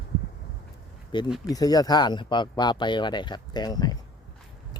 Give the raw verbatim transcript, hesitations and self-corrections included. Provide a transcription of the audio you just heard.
เป็นวิทยาทานว่าว่าไปว่าได้ครับ แต่งให้